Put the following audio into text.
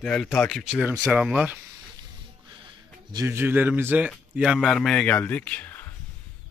Değerli takipçilerim selamlar. Civcivlerimize yem vermeye geldik.